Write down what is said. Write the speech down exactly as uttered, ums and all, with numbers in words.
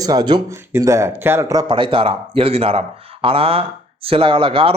ராஜும் இந்த கேரக்டரை படைத்தாராம், எழுதினாராம். ஆனால் சில கால காரண.